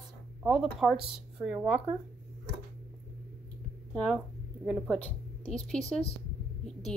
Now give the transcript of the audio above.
All the parts for your walker. Now you're going to put these pieces, the